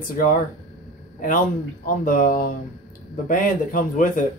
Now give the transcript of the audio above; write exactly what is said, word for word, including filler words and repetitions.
Cigar. And on, on the, um, the band that comes with it,